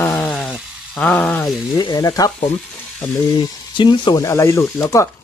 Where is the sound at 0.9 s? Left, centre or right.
Centre.